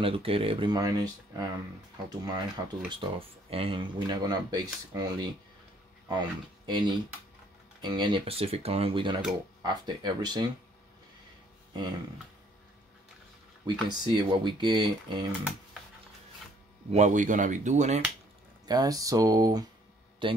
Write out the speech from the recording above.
Educate every miners how to mine, how to do stuff, and we're not gonna base only on any specific coin. We're gonna go after everything, and we can see what we get and what we're gonna be doing it, guys. So thank